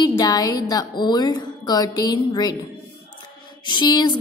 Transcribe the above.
Dye the old curtain red. She is.